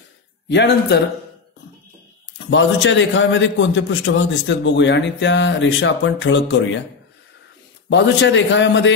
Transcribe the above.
यानंतर बाजूच्या देखाव्यामध्ये कोणते पृष्ठभाग दिसतात बघूया आणि त्या रेषा आपण ठळक करूया. बाजूच्या देखाव्यामध्ये.